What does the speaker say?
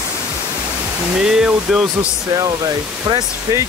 Meu Deus do céu, velho. Parece fake.